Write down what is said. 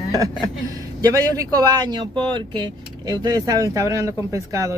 Yo me di un rico baño porque ustedes saben, estaba bregando con pescado.